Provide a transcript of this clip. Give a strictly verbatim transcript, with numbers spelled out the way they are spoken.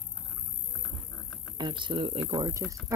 Absolutely gorgeous.